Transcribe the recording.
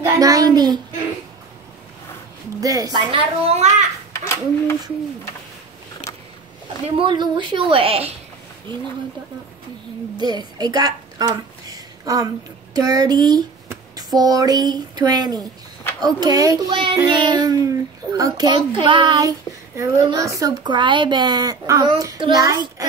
90. This. Panaro nga. Ano siya? Sabi mo Lucio eh. This. I got 30, 40, 20. Okay. 20. Okay, bye. And we will subscribe and like.